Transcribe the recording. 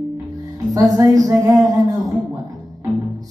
Fazeis a guerra na rua.